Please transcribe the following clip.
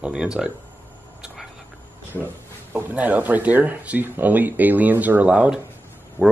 on the inside. Let's go have a look. Just gonna open that up right there. See, only aliens are allowed. We're